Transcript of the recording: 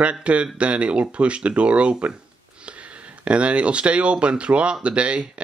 Corrected, then it will push the door open, and then it will stay open throughout the day.